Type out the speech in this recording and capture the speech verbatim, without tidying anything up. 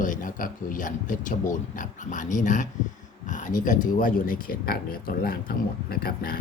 ยนะก็คือยันเพชรบูรณ์นะประมาณนี้นะ อันนี้ก็ถือว่าอยู่ในเขตภาคเหนือตอนล่างทั้งหมดนะครับนะ